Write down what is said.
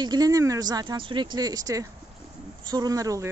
İlgilenemiyoruz zaten, sürekli işte sorunlar oluyor.